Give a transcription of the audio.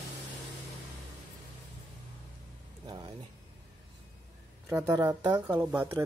Nah, ini rata-rata kalau baterai